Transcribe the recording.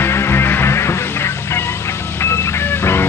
(no speech)